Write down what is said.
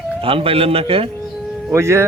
ধান পাইলেন না কে? ওই যে।